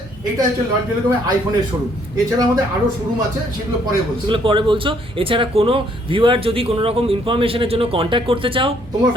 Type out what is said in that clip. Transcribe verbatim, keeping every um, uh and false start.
এটা হচ্ছে লয়াল টেলিকমের আইফোনের শোরুম। এছাড়া আমাদের আরও শোরুম আছে, সেগুলো পরে বলছি। সেগুলো পরে বলছো। এছাড়া কোনো ভিউয়ার যদি কোনো রকম ইনফরমেশনের জন্য কন্ট্যাক্ট করতে চাও, তোমার।